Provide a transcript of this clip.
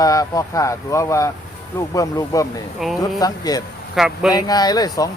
พ่อค้าตั๋วว่าลูกเบิ่มลูกเบิ่มนี่ อ๋อ จุดสังเกต ครับ เบิ่ง ง่ายๆ เลยสอง